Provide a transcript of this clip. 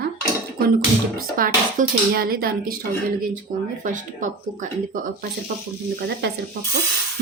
కొన్ని కొన్ని టిప్స్ పాటిస్తూ చేయాలి. దానికి స్టవ్ వెలిగించుకొని ఫస్ట్ పప్పు పెసరపప్పు ఉంటుంది కదా, పెసరపప్పు.